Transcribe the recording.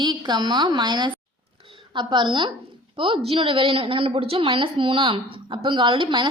Comma minus. அப்போ பாருங்க, இப்போது ஜீனோட வேல்யூ என்ன கண்டுபிடிச்சோம்? மைனஸ் மூணா? அப்போ இங்கே ஆல்ரெடி மைனஸ்.